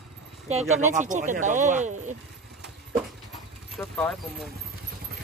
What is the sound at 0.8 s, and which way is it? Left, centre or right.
Speech, right.